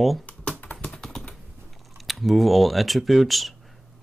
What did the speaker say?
Move all attributes.